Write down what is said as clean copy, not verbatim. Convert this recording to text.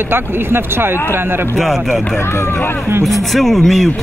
Так їх навчають тренери плавати. Да. Ось це вмію.